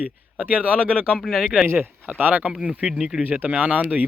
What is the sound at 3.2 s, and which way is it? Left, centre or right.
Speech, right.